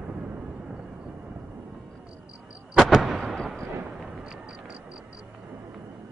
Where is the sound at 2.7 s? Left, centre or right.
Centre.